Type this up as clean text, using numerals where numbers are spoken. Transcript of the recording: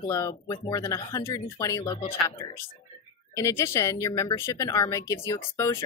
Globe with more than 120 local chapters. In addition, your membership in ARMA gives you exposure.